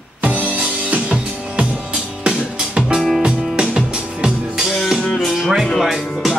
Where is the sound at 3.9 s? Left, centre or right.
Centre.